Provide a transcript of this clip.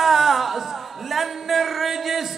لأن الرجس.